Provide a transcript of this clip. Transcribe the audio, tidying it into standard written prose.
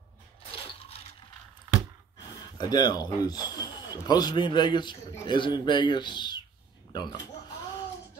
Adele, who's supposed to be in Vegas, but isn't in Vegas. Don't know.